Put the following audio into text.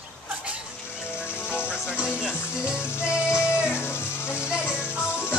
Stood there and let it all.